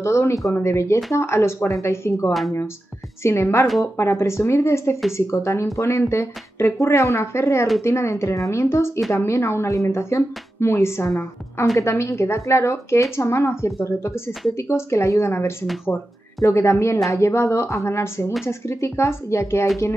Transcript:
Todo un icono de belleza a los 45 años. Sin embargo, para presumir de este físico tan imponente, recurre a una férrea rutina de entrenamientos y también a una alimentación muy sana. Aunque también queda claro que echa mano a ciertos retoques estéticos que le ayudan a verse mejor, lo que también la ha llevado a ganarse muchas críticas, ya que hay quienes